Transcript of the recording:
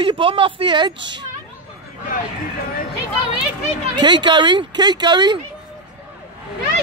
Your bum off the edge. Keep going, keep going. Keep going, keep going.